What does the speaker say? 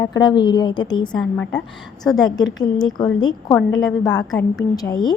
అక్కడ వీడియో అయితే తీసాను అనమాట. సో దగ్గరికి వెళ్ళి కొద్ది కొండలు అవి బాగా కనిపించాయి.